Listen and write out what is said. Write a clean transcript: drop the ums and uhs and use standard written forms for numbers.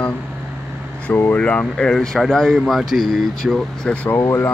So long El Shaddai ma teach you. Say so long.